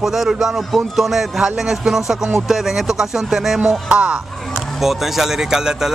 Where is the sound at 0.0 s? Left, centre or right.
Centre.